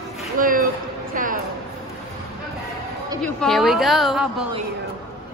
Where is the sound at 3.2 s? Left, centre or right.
Centre.